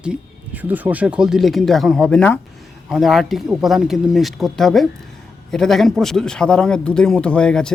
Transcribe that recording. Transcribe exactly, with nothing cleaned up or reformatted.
কি শুধু সর্ষের খোল দিলে কিন্তু এখন হবে না, আমাদের আরেকটি উপাদান কিন্তু মিক্সড করতে হবে। এটা দেখেন পুরো সাদা রঙের দুধের মতো হয়ে গেছে।